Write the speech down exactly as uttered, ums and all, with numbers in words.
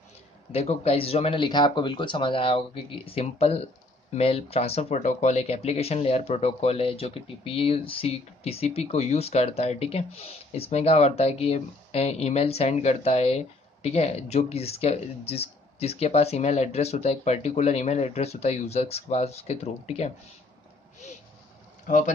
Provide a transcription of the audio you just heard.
देखो गाइस, जो मैंने लिखा है आपको बिल्कुल समझ आया होगा कि simple mail transfer protocol एक application layer protocol है जो कि T P C T C P को यूज़ करता है, ठीक है। इसमें क्या करता है कि ये ईमेल सेंड करता है, ठीक है, जो कि जिसके जिस जिसके पास ईमेल एड्रेस होता है, एक particular email address होता है यूज़र्स के पास, उसके थ्रू, ठीक है। अब अपन।